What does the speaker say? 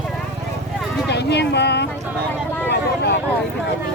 ดีใจแฮงบ่